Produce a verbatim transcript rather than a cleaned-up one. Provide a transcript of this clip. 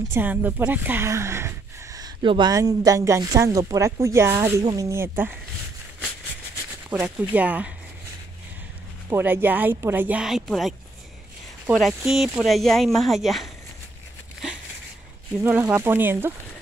Enganchando por acá. Lo van enganchando por acullá, dijo mi nieta. Por acullá. Por allá y por allá y por aquí. Por aquí, por allá y más allá. Y uno las va poniendo.